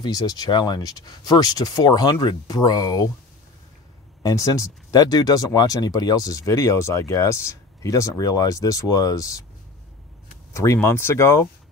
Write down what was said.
He says challenged first to 400, bro. And since that dude doesn't watch anybody else's videos, I guess, he doesn't realize this was 3 months ago.